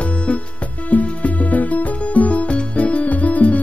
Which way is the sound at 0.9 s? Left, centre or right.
Left.